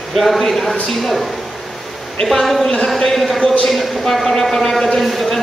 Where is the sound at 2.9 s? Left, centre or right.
Centre.